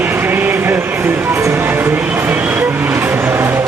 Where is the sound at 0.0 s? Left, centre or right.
Right.